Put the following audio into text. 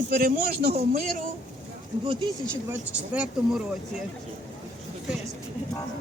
Переможного миру у 2024 році. Все.